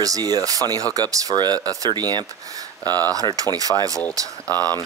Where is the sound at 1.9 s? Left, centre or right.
Right.